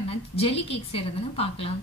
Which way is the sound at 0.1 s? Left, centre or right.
Centre.